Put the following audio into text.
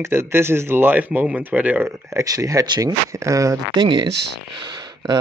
That this is the live moment where they are actually hatching. The thing is,